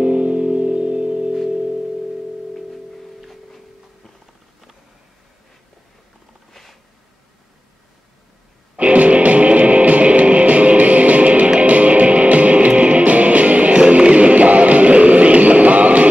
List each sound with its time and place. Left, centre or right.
0.0 s music: right
3.2 s music: centre
6.5 s a sound: centre
8.7 s music: right